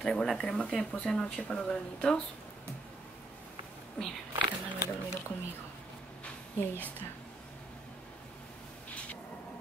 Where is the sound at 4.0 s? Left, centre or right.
Left.